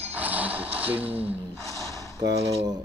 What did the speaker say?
Clean. Kalau